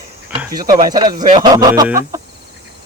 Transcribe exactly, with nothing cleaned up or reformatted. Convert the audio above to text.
디저터 많이 찾아주세요. 네.